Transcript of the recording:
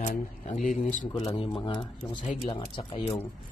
Ang lilinisin ko lang yung sahig lang at saka yung